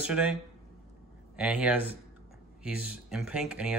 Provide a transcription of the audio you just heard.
Yesterday, and he's in pink and he